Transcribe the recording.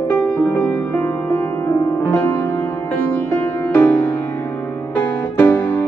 (no speech)